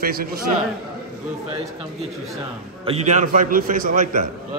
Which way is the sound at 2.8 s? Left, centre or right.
Right.